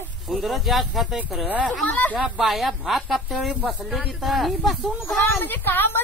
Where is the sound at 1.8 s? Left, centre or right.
Left.